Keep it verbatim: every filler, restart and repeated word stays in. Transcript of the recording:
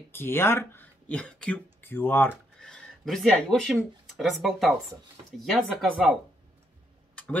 Q R, Q, Q R. Друзья, в общем, разболтался. Я заказал. Вы